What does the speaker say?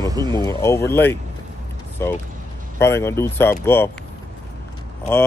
We moving over late, so probably ain't gonna do Topgolf.